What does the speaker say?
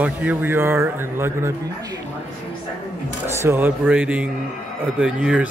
Here we are in Laguna Beach, celebrating the New Year's.